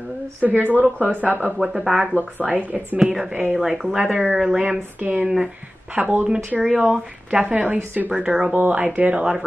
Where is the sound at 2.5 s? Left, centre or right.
Right.